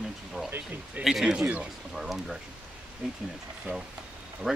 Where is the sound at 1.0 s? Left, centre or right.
Centre.